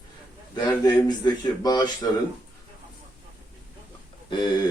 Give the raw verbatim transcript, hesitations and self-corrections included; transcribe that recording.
Derneğimizdeki bağışların e,